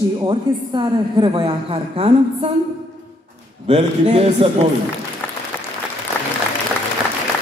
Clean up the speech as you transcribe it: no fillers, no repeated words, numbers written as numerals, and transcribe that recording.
Orkestar Hrvoja Harkanovca. Veliki pljesak, molim.